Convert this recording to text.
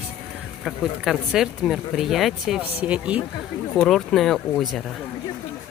Проходит концерт, мероприятия все и курортное озеро.